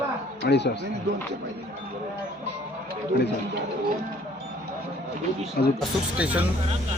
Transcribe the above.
2.5 वाजता, 2.5 वाजता. अजून? लासूर स्टेशन.